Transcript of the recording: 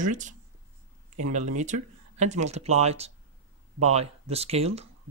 It in millimeter and multiply it by the scale.